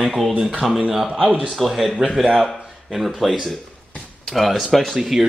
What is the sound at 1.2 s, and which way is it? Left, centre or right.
Speech, right.